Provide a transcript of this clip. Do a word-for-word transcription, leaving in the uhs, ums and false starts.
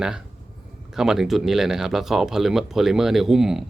นะ เข้ามาถึงจุดนี้เลยนะครับ แล้วเขาเอาโพลิเมอร์โพลิเมอร์เนี่ยหุ้ม